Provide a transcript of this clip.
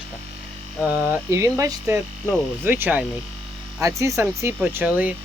І він, бачите, ну, звичайний. А ці самці почали.